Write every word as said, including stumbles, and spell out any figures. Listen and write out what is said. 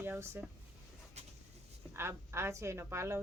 આવશે. આ આ છે એનો પાલવ.